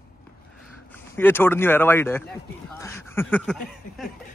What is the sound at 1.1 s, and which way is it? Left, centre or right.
Speech, centre.